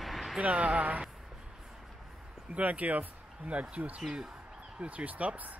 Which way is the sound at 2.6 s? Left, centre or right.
Right.